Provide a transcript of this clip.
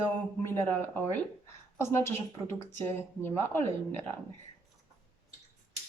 No mineral oil oznacza, że w produkcie nie ma olei mineralnych.